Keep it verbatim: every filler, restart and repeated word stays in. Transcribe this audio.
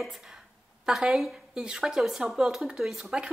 Pareil, et je crois qu'il y a aussi un peu un truc de ils sont pas